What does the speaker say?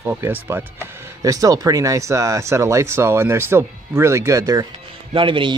Focus, but they're still a pretty nice set of lights though, and they're still really good. They're not even a